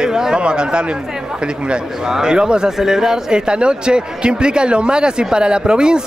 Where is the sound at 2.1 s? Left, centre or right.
Right.